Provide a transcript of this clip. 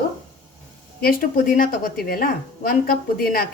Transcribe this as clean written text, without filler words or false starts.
ಎಷ್ಟು ಪುದೀನ ತಗೋತೀವಲ್ಲ, 1 ಕಪ್ ಪುದೀನ.